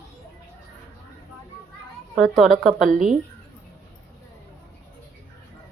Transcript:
அப்புறம் தொடக்கப்பள்ளி.